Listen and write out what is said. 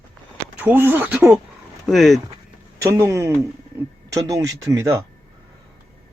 조수석도 네, 전동 시트입니다.